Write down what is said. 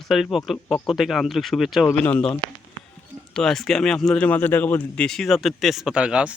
নার্সারির পক্ষ থেকে আন্তরিক শুভেচ্ছা ও অভিনন্দন। তো আজকে আমি আপনাদের মাঝে দেখাবো দেশি জাতের তেজপাতার গাছ।